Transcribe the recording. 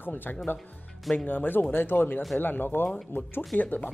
Không thể tránh được đâu. Mình mới dùng ở đây thôi, mình đã thấy là nó có một chút cái hiện tượng bám.